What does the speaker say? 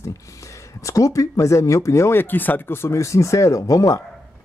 Desculpe, mas é a minha opinião e aqui sabe que eu sou meio sincero. Vamos lá.